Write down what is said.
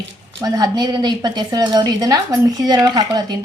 ಒಂದು 15ರಿಂದ 20 ಹೆಸರು ಅದಾವ್ರಿ. ಇದನ್ನ ಒಂದು ಮಿಕ್ಸಿ ಜಾರ್ ಒಳಗೆ ಹಾಕೊಳತ್ತೀನಿ.